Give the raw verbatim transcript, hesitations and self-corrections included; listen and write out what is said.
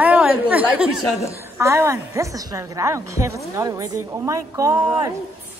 I want, like each other. I want this is because I don't care if it's not a wedding. Oh my god. Right?